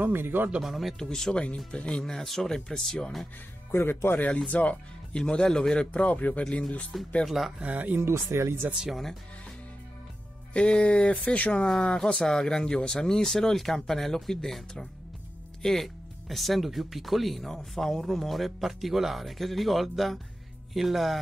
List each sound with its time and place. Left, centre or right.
0.0 s speech: right
0.6 s speech: centre
0.9 s speech: centre
1.3 s speech: left
3.7 s speech: left
4.5 s speech: left
5.1 s speech: centre
6.0 s speech: left
6.9 s speech: centre
7.6 s speech: right
8.0 s speech: right
10.5 s speech: centre